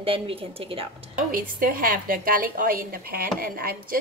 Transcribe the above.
Then we can take it out. We still have the garlic oil in the pan, and I'm just